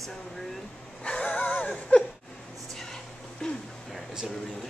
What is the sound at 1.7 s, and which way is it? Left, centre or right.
Speech, centre.